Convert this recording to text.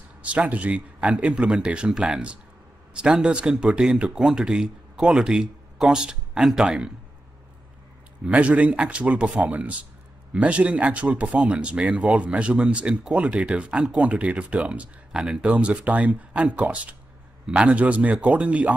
strategy, and implementation plans. Standards can pertain to quantity, quality, cost, and time. Measuring actual performance. Measuring actual performance may involve measurements in qualitative and quantitative terms and in terms of time and cost. Managers may accordingly